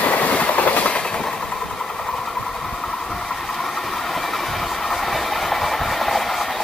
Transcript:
(no speech)